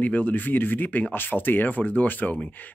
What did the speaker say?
Die wilde de vierde verdieping asfalteren voor de doorstroming.